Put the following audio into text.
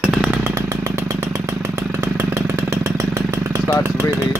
Starts really